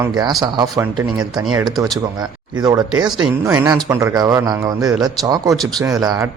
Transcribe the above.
கேஸை ஆஃப் பண்ணிட்டு நீங்கள் இதை தனியாக எடுத்து வச்சுக்கோங்க. இதோட டேஸ்ட்டை இன்னும் என்ஹான்ஸ் பண்ணுறதுக்காக நாங்கள் வந்து இதில் சாக்கோ சிப்ஸும் இதில் ஆட்